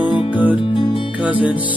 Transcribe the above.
Good, 'cause it's